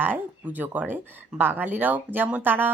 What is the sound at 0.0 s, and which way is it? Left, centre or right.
Speech, right.